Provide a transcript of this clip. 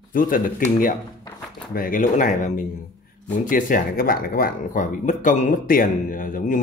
Rút ra được kinh nghiệm về cái lỗi này và mình muốn chia sẻ với các bạn để các bạn khỏi bị mất công mất tiền giống như.